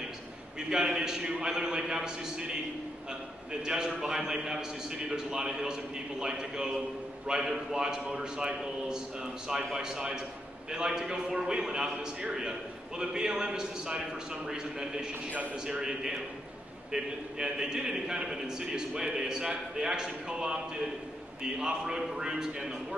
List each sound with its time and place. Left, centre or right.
0.6 s a man's voice: centre
3.6 s a man's voice: centre